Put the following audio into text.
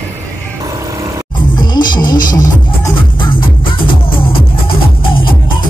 Creation.